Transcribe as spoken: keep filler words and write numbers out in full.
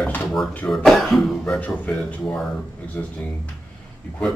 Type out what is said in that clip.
Extra work to it to retrofit it to our existing equipment.